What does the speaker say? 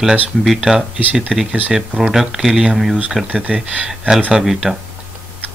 Plus beta. इसी तरीके से प्रोडक्ट के लिए हम यूज़ करते थे अल्फ़ा बीटा।